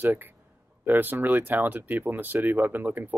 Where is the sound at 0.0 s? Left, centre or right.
Right.